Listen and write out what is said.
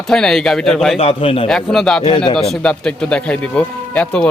হয় না এই গাভীটার ভাই? দাঁত হয় না। এখনো দাঁত হয় না। দর্শক দাঁতটা একটু দেখাই দিব, এত বড়।